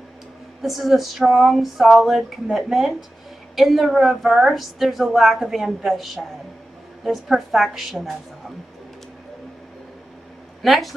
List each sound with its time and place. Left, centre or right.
0.6 s a woman's voice: centre
10.6 s a woman's voice: centre